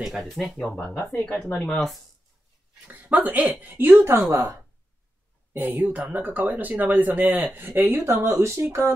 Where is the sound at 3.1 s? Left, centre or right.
Right.